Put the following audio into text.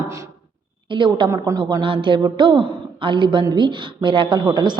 ಇಲ್ಲೇ ಊಟ ಮಾಡ್ಕೊಂಡು ಹೋಗೋಣ ಅಂತ ಹೇಳ್ಬಿಟ್ಟು ಅಲ್ಲಿ ಬಂದ್ವಿ, ಮಿರಾಕಲ್ ಹೋಟೆಲು.